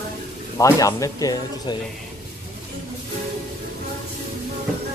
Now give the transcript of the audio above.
많이 안 맵게 해주세요.